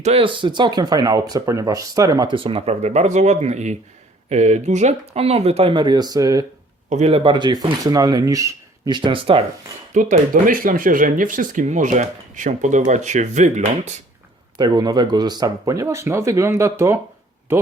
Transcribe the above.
I to jest całkiem fajna opcja, ponieważ stare maty są naprawdę bardzo ładne i duże, a nowy timer jest o wiele bardziej funkcjonalny niż ten stary. Tutaj domyślam się, że nie wszystkim może się podobać wygląd tego nowego zestawu, ponieważ no, wygląda to